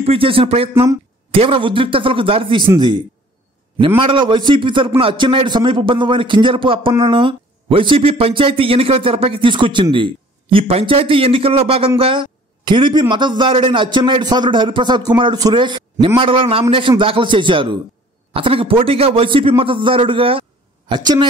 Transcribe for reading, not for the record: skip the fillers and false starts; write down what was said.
చేసిన ప్రయత్నం తీవ్ర ఉద్రిక్తతలకు దారితీసింది. నిమ్మాడలో వైసీపీ తరపున అచ్చెన్నాయుడు సమీప బంధువైన కింజరపు అప్పన్నను వైసీపీ పంచాయతీ ఎన్నికల తెరపైకి తీసుకొచ్చింది. ఈ పంచాయతీ ఎన్నికల్లో భాగంగా టీడీపీ మద్దతుదారుడైన అచ్చెన్నాయుడు సోదరుడు హరిప్రసాద్ కుమారుడు సురేష్ నిమ్మాడలో నామినేషన్ దాఖలు చేశారు. అతనికి పోటీగా వైసీపీ మద్దతుదారుడుగా అచ్చెన్నాయుడు.